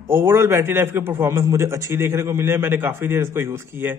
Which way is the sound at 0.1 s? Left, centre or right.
Right.